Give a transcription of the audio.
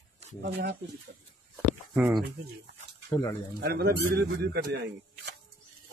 अब यहाँ कोई दिक्कत नहीं। फिर लड़ जाएंगे। अरे मतलब video video cut जाएंगे।